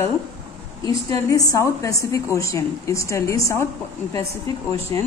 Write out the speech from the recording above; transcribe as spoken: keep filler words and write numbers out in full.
Easterly South Pacific Ocean, easterly South Pacific Ocean.